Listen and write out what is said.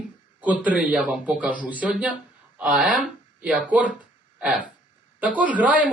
Котрий я вам покажу сьогодні, АМ і акорд F. Також граємо.